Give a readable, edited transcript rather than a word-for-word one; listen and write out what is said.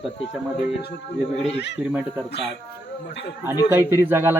त्याच्यामध्ये वेगवेगळे एक्सपेरिमेंट करतात आणि काहीतरी जगाला.